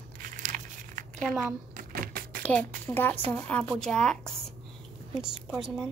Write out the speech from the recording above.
Here, Mom. Okay, I got some Apple Jacks. Let's pour some in.